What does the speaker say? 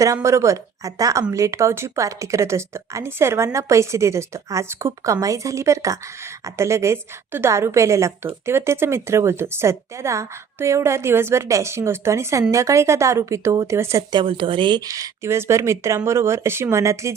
मित्रांबरोबर आता omelette पावची party करत असतो आणि सर्वांना पैसे देत असतो. आज खूप कमाई झाली बरं का. आता लगेच तो दारू प्यायला लागतो. तेव्हा त्याचा मित्र बोलतो, सत्यादा, तो एवढा दिवसभर डॅशिंग असतो आणि संध्याकाळी का दारू पितो? तेव्हा सत्या बोलतो, अरे दिवसभर मित्रांबरोबर अशी मनातली.